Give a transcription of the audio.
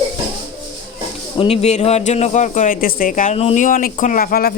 উনি বের হওয়ার জন্য করাইতেছে, কারণ উনিও অনেকক্ষণ লাফালাফি।